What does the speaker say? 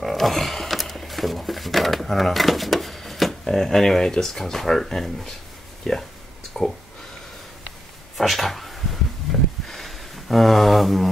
If it will come apart. I don't know. Anyway, it just comes apart, and yeah, it's cool. Fresh cover. Okay.